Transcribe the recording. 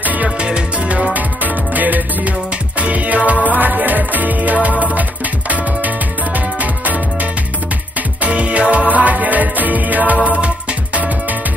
Tiyo, kere tiyo, kere tiyo, tiyo, kere tiyo. Tiyo, kere tiyo.